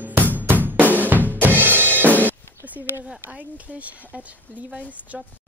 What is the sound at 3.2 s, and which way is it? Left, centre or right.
Speech, right.